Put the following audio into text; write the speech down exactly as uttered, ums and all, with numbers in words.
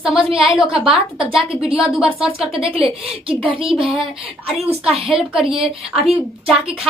समझ में आए लोग बात, तब जाके वीडियो दो बार सर्च करके देख ले कि गरीब है, अरे उसका हेल्प करिए। अभी जाके खा।